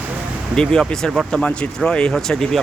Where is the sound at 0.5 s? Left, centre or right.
Centre.